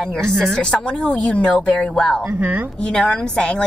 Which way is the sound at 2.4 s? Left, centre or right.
Right.